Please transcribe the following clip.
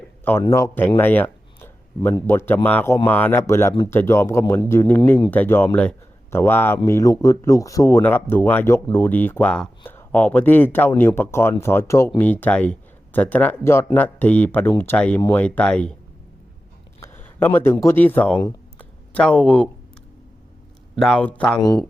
อ่อนนอกแข็งในอ่ะ มันบทจะมาก็มานะเวลามันจะยอมก็เหมือนยืนนิ่งๆ จะยอมเลย แต่ว่ามีลูกอึดลูกสู้นะครับ ดูว่ายกดูดีกว่า ออกไปที่เจ้านิวปกรณ์สอโชคมีใจจะชนะยอดนาทีประดุงใจมวยไต แล้วมาถึงคู่ที่สอง เจ้า ดาวตัง